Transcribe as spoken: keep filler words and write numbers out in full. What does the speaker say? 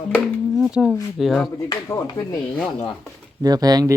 เดี๋ยว เราไปเป็นโทษเป็นหนีย้อนว่ะ เรือแพงดี